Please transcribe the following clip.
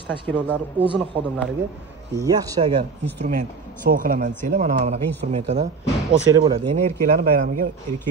Tashkilotlari o'zini xodimlariga yaxshi agar instrument sovg'a qilaman desanglar, mana bunaqa instrumentlardan olsanglar bo'ladi. Endi erkaklarning bayramiga erkak.